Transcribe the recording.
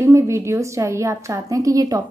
में वीडियोस चाहिए, आप चाहते हैं कि ये टॉपिक।